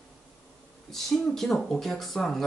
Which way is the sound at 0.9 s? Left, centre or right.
Centre.